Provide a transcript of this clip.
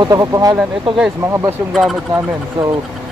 Ito ko pangalan. Ito guys, mga bus yung gamit namin. So,